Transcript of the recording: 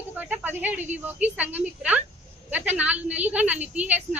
కోట 17 వివోకి సంఘమిత్ర గత 4 నెలలుగా నన్ను తీసేసినారు.